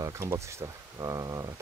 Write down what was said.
間伐した。